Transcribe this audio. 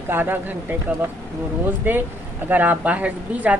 आधा घंटे का वक्त वो रोज़ दे। अगर आप बाहर भी जाते।